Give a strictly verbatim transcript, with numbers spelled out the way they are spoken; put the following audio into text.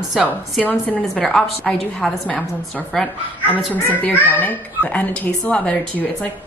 So Ceylon cinnamon is a better option. I do have this in my Amazon storefront. Um, it's from Simply Organic, and it tastes a lot better too. It's like